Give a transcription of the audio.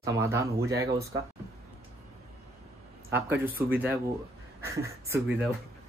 समाधान हो जाएगा उसका। आपका जो सुविधा है वो सुविधा।